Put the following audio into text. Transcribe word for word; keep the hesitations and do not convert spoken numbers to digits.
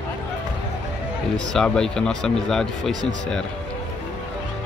Ele sabe aí que a nossa amizade foi sincera.